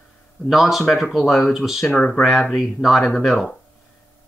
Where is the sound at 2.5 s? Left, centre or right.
Centre.